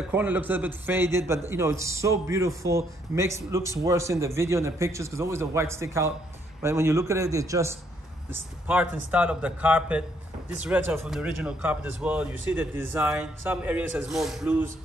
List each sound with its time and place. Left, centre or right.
0.1 s a man's voice: centre